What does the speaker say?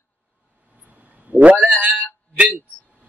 ولها بنت.